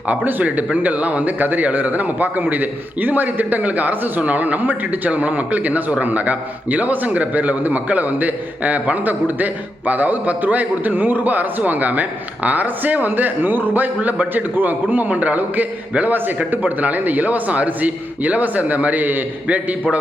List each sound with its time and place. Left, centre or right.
0.1 s speech: right